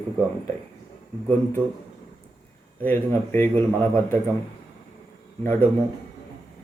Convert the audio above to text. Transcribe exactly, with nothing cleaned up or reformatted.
ఎక్కువగా ఉంటాయి. గొంతు, అదేవిధంగా పేగులు, మలబద్ధకం, నడుము.